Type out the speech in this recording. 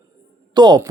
তো।